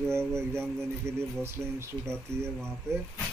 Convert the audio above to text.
जो है वो एग्ज़ाम देने के लिए भोसले इंस्टीट्यूट आती है वहाँ पे।